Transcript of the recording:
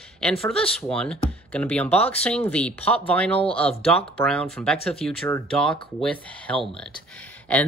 And for this one, going to be unboxing the pop vinyl of Doc Brown from Back to the Future, Doc with Helmet. And